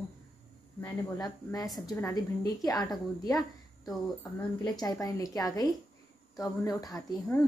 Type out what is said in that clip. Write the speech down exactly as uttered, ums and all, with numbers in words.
मैंने बोला मैं सब्जी बना दी भिंडी की, आटा गूँथ दिया, तो अब मैं उनके लिए चाय पानी लेके आ गई। तो अब उन्हें उठाती हूँ।